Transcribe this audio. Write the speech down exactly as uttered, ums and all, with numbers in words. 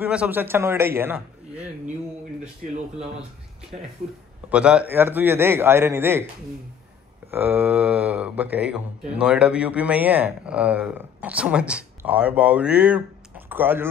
में सबसे अच्छा नोएडा ही है ना। ये न्यू इंडस्ट्रियल ओखला वाला क्या है पूरा? पता यार, तू ये देख, आयरनी देख। हम्म। अ, क्या ही कहूँ, नोएडा भी यूपी में ही है। अ, समझ। और बाबूजी।